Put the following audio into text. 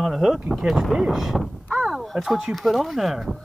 On a hook and catch fish. Oh. That's what you put on there.